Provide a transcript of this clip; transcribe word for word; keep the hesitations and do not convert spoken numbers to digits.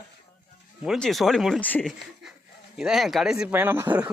முடிஞ்சு, சோலி முடிஞ்சு. இதான் என் கடைசி பயணமாக இருக்கும்.